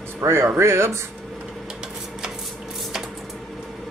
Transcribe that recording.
Spray our ribs.